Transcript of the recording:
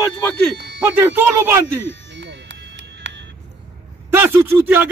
مجمع کې په دې ټولو باندې. تاسو چوتیا.